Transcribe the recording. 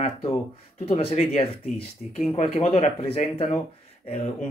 Tutta una serie di artisti che in qualche modo rappresentano un